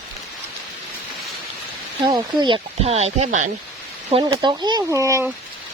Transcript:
เฮาก็คืออยากถ่ายแท้บาดนี้ ฝนก็ตกแฮงๆ